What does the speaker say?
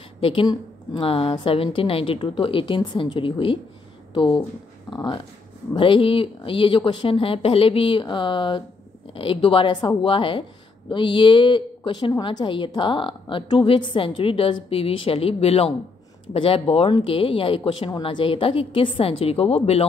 लेकिन 1792 तो 18th century हुई। तो भले ही ये जो क्वेश्चन है पहले भी एक दो बार ऐसा हुआ है, तो ये क्वेश्चन होना चाहिए था to which century does P.B. Shelley belong, बजाय बॉर्न के, या एक क्वेश्चन होना चाहिए था कि किस सेंचुरी को वो बिलोंग।